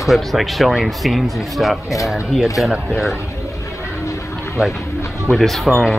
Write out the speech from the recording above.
Clips like showing scenes and stuff, and he had been up there like with his phone.